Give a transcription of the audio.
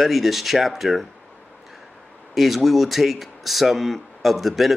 Study this chapter is we will take some of the benefits.